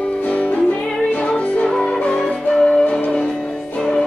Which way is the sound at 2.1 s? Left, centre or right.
Centre.